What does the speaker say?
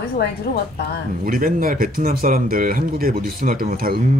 어디서 많이 들어봤다. 우리 맨날 베트남 사람들 한국에 뭐 뉴스 나올 때마다 다.